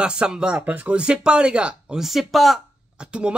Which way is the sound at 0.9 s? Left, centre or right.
Right.